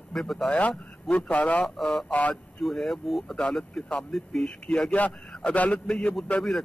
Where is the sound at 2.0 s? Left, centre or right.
Left.